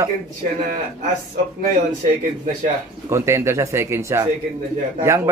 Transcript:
Second siya na, as of ngayon, second na siya. Contender siya, second siya. Second na siya. Young.